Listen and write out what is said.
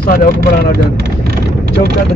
اسان جا حڪمران هجن. چئون پيا ته.